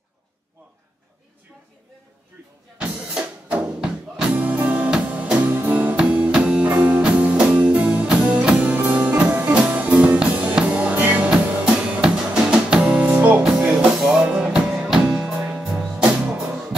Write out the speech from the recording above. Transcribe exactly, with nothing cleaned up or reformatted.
One, two, three. You spoke in foreign.